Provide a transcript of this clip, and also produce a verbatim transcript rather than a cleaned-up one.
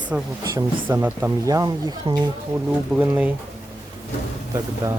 В общем, все на там'ян їхній улюблений. І так далі.